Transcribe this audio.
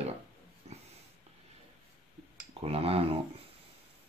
Con la mano.